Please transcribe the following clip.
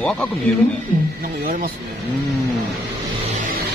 若く見えるね。なんか言われますね。うん。